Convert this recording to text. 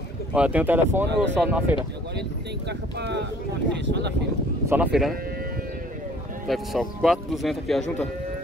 Olha, tem o telefone ou só na feira? Agora ele tem caixa pra só na feira. Só na feira, né? Tá aí, pessoal, 4.200 aqui a junta.